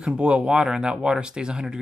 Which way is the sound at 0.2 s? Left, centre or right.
Right.